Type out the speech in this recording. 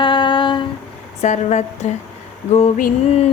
സർവത്ര ഗോവിന്ദ.